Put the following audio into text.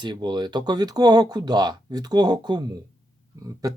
Були. Тільки від кого куди? Від кого кому?